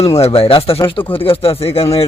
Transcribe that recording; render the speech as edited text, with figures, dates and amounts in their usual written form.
আর ভাই, রাস্তা সমস্ত ক্ষতিগ্রস্ত আছে, এই কারণে।